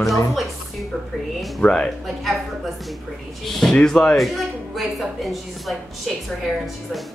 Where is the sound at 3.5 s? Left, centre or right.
Centre.